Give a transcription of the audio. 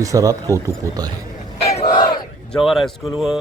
परिसरात कौतुक होत आहे. जवाहर हायस्कूल व.